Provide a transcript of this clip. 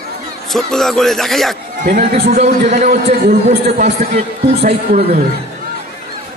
সত্যদা গোলে, দেখা যাক। Penalty shoot out যেখানে হচ্ছে গোলপোস্টের পাশ থেকে একটু সাইড করে দেবে।